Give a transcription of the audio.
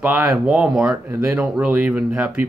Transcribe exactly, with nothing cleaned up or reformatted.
Buy and Walmart, and they don't really even have people.